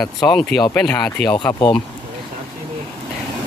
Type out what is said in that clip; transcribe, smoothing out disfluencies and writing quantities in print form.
สองเที่ยวเป็นหาเที่ยวครับผม 3-4 มื้อ